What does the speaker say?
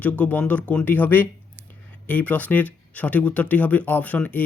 যোগ্য বন্দর কোনটি হবে? এই প্রশ্নের সঠিক উত্তরটি হবে অপশন এ।